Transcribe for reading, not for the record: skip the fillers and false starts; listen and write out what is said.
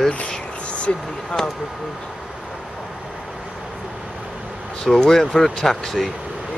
Sydney Harbour Bridge. So we're waiting for a taxi.